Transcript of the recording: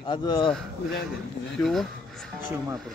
आज शिवमहापुराण.